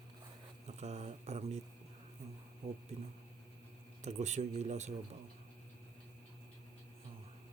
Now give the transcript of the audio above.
Naka parang net. Oh, open. Oh. Tagos yung ilaw sa baba. Oh. Oh.